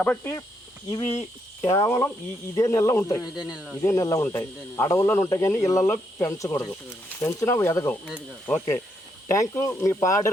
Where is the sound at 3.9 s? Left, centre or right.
Left.